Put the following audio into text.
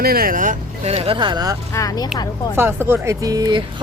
ไหนๆแล้วไหนๆก็ถ่ายแล้ว นี่ค่ะทุกคน ฝากสะกด IG.